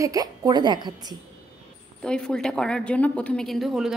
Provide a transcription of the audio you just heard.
থেকে করে দেখাচ্ছি। তো এই ফুলটা করার জন্য প্রথমে কিন্তু হলুদ।